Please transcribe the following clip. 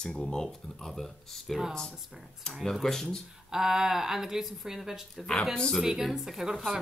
Single malt and other spirits. Oh, the spirits. Very Any other questions? And the gluten-free and the vegans. Absolutely. Vegans. Okay, I've got to cover.